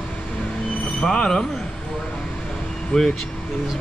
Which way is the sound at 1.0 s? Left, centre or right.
Left.